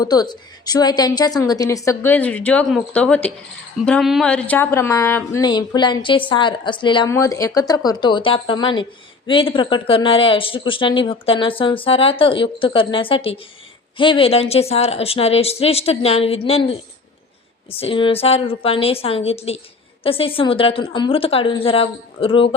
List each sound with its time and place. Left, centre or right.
0.0 s a woman's voice: centre